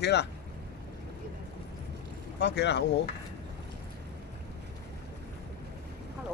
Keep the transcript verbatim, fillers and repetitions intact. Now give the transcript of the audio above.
企啦，翻屋企啦，好唔好？